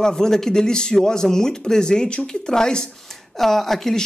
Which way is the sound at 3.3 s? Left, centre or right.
Centre.